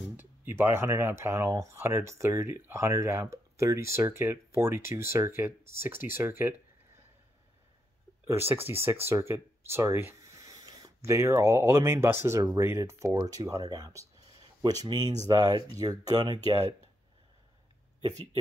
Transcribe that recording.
You buy a 100 amp panel, 130, 100 amp, 30 circuit, 42 circuit, 60 circuit, or 66 circuit, sorry. They are all the main buses are rated for 200 amps, which means that you're gonna get, if